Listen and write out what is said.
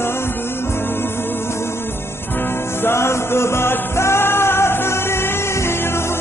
Sang kebata.